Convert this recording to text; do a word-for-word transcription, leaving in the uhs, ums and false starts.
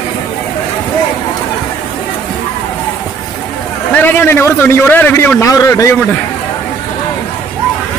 ஒரு நீங்க ஒரே வீடியோ, நான் ஒரு டைவ் பண்றேன்.